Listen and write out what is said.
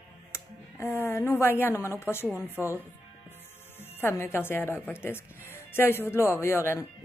Nå var jeg gjennom en operasjon for 5 uker siden i dag, faktisk. Så jeg har ikke fått lov å gjøre en